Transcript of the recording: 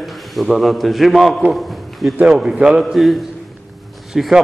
за да натежи малко и те обикалят и си хапват.